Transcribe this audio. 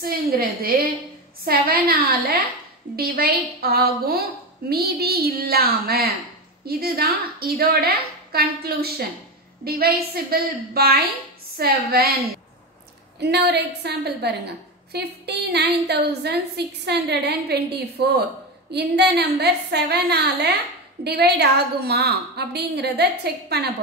சிக்ஸுங்கிறது செவனால் divide ஆகும் மீதி இல்லாம. இதுதான் இதோட conclusion, divisible by 7. இன்னொரு எக்ஸாம்பிள் பாருங்க. 59,624. இந்த நம்பர் செவனால டிவைட் ஆகுமா அப்படிங்கிறத செக் பண்ண.